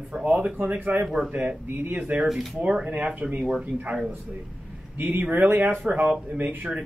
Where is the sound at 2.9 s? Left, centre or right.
Right.